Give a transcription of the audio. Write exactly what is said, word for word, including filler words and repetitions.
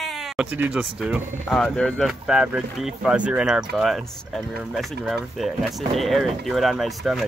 What did you just do? Uh, there was a fabric defuzzer in our bus, and we were messing around with it. And I said, hey Eric, do it on my stomach.